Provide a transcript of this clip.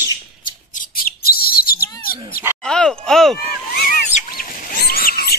Oh, oh.